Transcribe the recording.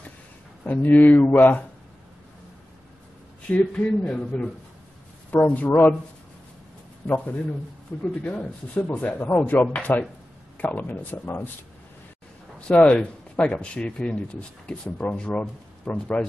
A new shear pin and a bit of bronze rod, knock it in and we're good to go. It's as simple as that. The whole job will take a couple of minutes at most. So to make up a shear pin, you just get some bronze rod, bronze braze.